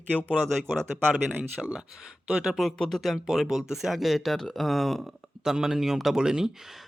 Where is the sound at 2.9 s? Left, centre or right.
Centre.